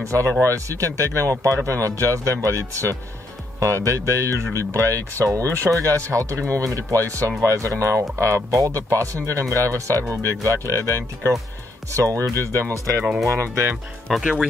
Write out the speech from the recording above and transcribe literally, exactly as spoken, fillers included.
Otherwise you can take them apart and adjust them, but it's uh, uh, they, they usually break. So we'll show you guys how to remove and replace sun visor now. Uh, both the passenger and driver side will be exactly identical, so we'll just demonstrate on one of them. Okay, we